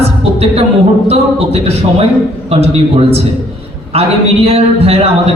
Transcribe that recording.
প্রত্যেকটা মুহূর্ত, প্রত্যেকটা সময় কন্টিনিউ করেছে। আগে মিডিয়ার ভাইয়েরা আমাদের।